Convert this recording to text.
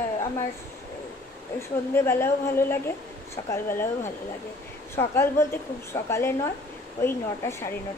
আমার সন্ধেবেলাও ভালো লাগে, সকালবেলাও ভালো লাগে। সকাল বলতে খুব সকালে নয়, ওই 9টা 9:30।